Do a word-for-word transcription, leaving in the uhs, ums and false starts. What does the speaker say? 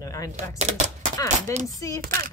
And accidents, and then see if that